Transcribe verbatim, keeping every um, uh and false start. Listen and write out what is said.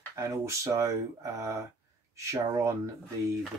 and also uh, Charon, the, the